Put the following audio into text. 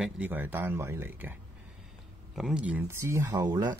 呢個係單位嚟嘅。咁然之後呢，